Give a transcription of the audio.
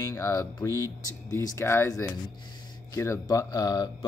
Breed these guys and get a